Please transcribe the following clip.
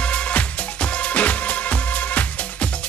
(no speech)